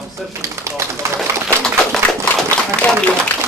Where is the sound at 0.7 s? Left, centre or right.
Right.